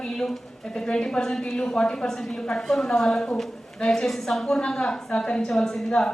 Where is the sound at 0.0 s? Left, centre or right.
Centre.